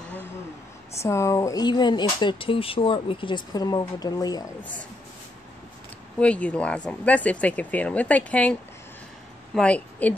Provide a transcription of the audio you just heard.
So even if they're too short, we could just put them over to Leo's. We'll utilize them. That's if they can fit them. If they can't, like, it.